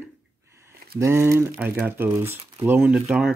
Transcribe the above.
Then I got those glow-in-the-dark.